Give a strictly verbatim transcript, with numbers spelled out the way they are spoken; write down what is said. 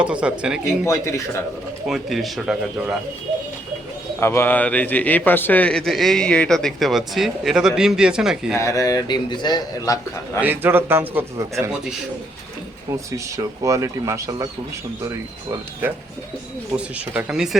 কত চাচ্ছেন? কিং পঁয়ত্রিশশো টাকা জোড়া। পঁয়ত্রিশশো টাকা জোড়া। আবার এই যে এই পাশে এই যে এই এটা দেখতে পাচ্ছি, এটা তো ডিম দিয়েছে নাকি? হ্যাঁ, এটা ডিম দিছে লাক্ষা। এই জোড়ার দাম কত এটা চাচ্ছেন? পঁচিশশো। পঁচিশশো। কোয়ালিটি মাশাআল্লাহ খুবই সুন্দর এই কোয়ালিটিটা, পঁচিশশো টাকা। নিচে।